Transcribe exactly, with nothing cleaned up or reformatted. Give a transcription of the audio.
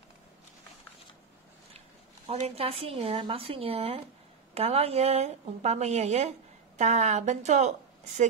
Orientasinya maksudnya kalau ya umpamanya ya tak bentuk.